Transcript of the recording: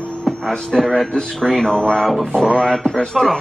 I stare at the screen a while before I press. Hold on.